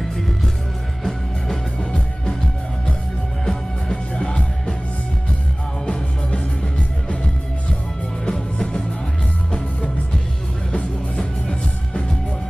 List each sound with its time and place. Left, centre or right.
1.8 s music: centre
3.4 s music: centre
8.3 s music: left
9.5 s music: left